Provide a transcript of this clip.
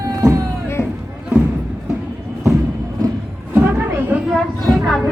প্রথমেই এগিয়ে আসছে। কাঁধে।